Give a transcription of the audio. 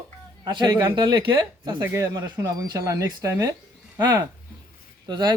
সেই গানটা লিখে চাচাকে আমরা শোনাবো ইনশাল্লাহ নেক্সট টাইমে। হ্যাঁ, তো যাই।